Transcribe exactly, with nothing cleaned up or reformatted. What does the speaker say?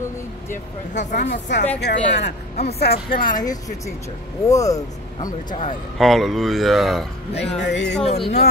Different Because I'm a South Carolina, I'm a South Carolina history teacher. Was. I'm retired. Hallelujah. Ain't, ain't no Totally.